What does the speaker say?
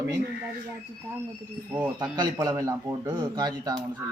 மீன். கறி காய்ச்சி தாங்க தெரியும். ஓ, தக்காளி பழம் எல்லாம் போட்டு காய்ச்சி தாங்கன்னு சொல்லி.